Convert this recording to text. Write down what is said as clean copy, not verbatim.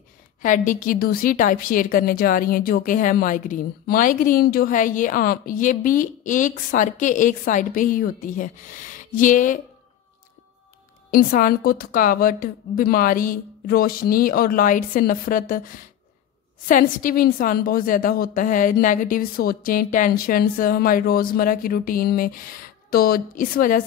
Headache की दूसरी type share करने जा रही हैं जो कि है माइग्रेन। माइग्रेन जो है ये भी एक सर के एक साइड पे ही होती है। ये इंसान को थकावट, बीमारी, रोशनी और लाइट से नफ़रत, सेंसिटिव इंसान बहुत ज़्यादा होता है, नेगेटिव सोचें, टेंशन्स हमारी रोज़मर्रा की रूटीन में, तो इस वजह।